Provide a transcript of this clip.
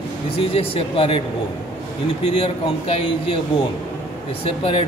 This is a separate bone. Inferior concha is a bone, a separate.